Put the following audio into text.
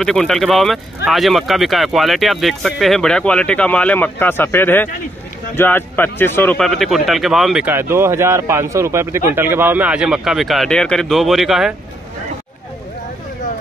प्रति क्विंटल के भाव में आज ये मक्का बिका है। क्वालिटी आप देख सकते हैं, बढ़िया क्वालिटी का माल है। मक्का सफेद है जो आज 2500 रुपये प्रति क्विंटल के भाव में बिका है। 2500 रुपये प्रति क्विंटल के भाव में आज ये मक्का बिका है। ढेर करीब 2 बोरी का है।